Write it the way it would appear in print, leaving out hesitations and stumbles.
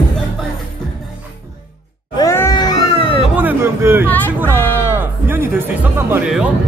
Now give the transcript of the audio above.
저번에도 형들 이 친구랑 인연이 될 수 있었단 말이에요.